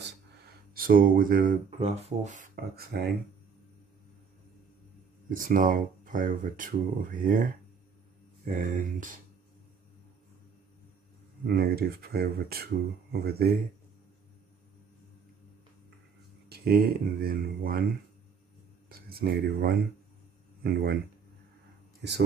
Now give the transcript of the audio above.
So with the graph of arcsine, it's now pi over 2 over here and negative pi over 2 over there. Okay, and then 1, so it's negative 1 and 1. Okay, so